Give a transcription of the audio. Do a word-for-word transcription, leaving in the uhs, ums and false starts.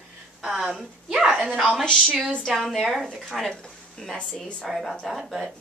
Um, yeah, and then all my shoes down there. They're kind of messy, sorry about that, but